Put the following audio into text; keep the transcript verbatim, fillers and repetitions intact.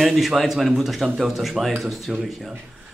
In die Schweiz, meine Mutter stammte aus der Schweiz, aus Zürich, ja.